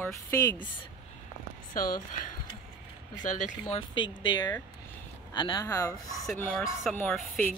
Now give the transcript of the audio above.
More figs. So there's a little more fig there, and I have some more fig.